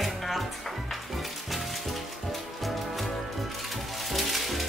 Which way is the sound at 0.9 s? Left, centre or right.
Centre.